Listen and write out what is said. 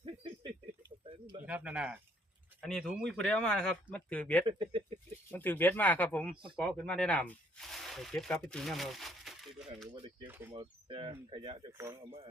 นี่ครับนานา อันนี้ถุงมุ้ยผู้ใดเอามานะครับ มันถือเบ็ด มันถือเบ็ดมาครับผมมันเกาะขึ้นมาได้นำไปเก็บกลับไปทิ้งน้ำครับ ที่ก็หันก็ว่าได้เก็บผมเอาแต่ขยะเจ้าของเอามา